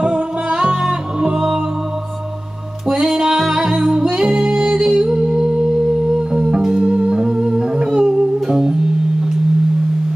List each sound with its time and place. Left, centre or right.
0.0 s music: centre
2.9 s music: centre
6.6 s humming: centre
8.5 s music: centre